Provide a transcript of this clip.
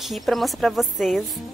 Aqui pra mostrar pra vocês.